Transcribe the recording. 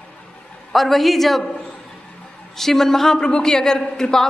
और वही जब श्रीमन महाप्रभु की अगर कृपा।